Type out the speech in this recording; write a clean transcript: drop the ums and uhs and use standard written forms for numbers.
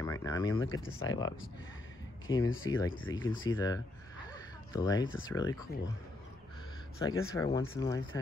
Right now. I mean, look at the sidewalks. Can't even see, like, you can see the lights. It's really cool. So I guess for a once in a lifetime.